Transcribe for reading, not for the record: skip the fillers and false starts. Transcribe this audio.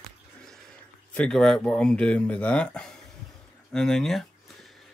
Figure out what I'm doing with that, and then yeah.